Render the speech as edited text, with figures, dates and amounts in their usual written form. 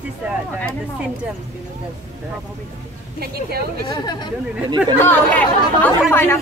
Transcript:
This is the symptoms. Can you tell which? I don't remember. Oh, okay. I'll find out.